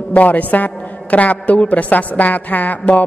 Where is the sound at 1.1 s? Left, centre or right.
Left.